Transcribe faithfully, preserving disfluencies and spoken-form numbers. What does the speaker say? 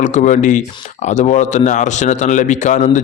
വേണ്ടി, അതുപോലെ തന്നെ അർശിനെ തന്നെ ലഭിക്കാൻ എന്ത്.